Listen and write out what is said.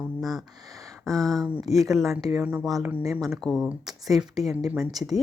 ఉన్నా ఈగలు లాంటివి ఏమన్నా వాళ్ళు ఉండే మనకు సేఫ్టీ అండి, మంచిది.